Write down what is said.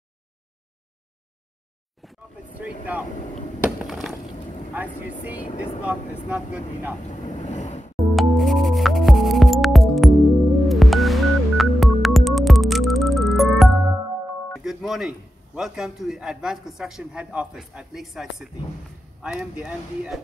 Drop it straight down. As you see, this block is not good enough. Good morning. Welcome to the Advanced Construction Head Office at Lakeside City. I am the MD and